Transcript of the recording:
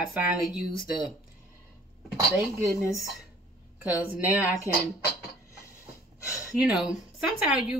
I finally used up. Thank goodness, because now I can, you know, sometimes you